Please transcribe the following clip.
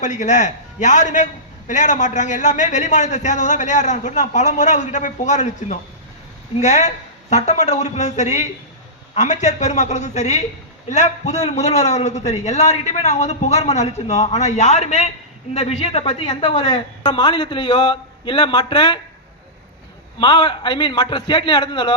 பலிக்கல, யாருமே விளையாட மாட்டாங்க, எல்லாமே வெளி மாநிலத்தை சேர்ந்தவங்க தான் விளையாடுறாங்கன்னு சொல்லிட்டு நான் பல முறை அவர்கிட்ட போய் புகார் அளிச்சிருந்தோம். இங்க சட்டமன்ற உறுப்பினரும் சரி, அமைச்சர் பெருமக்களுக்கும் சரி, இல்ல புது முதல்வர் அவர்களுக்கும் சரி, எல்லார்கிட்டயுமே நாங்க வந்து புகார் மனு அளிச்சிருந்தோம். ஆனா யாருமே இந்த விஷயத்தை பத்தி எந்த ஒரு மாநிலத்திலேயோ இல்ல மற்ற மற்ற ஸ்டேட்லயும் நடந்தாலோ.